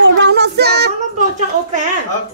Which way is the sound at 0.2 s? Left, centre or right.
Right.